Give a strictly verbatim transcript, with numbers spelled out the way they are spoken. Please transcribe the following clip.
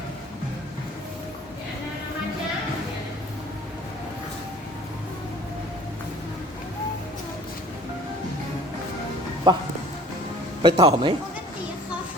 ปะ ไปต่อไหม ปกติเขา